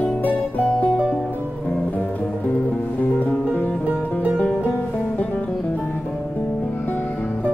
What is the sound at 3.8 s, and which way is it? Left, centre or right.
Music, right.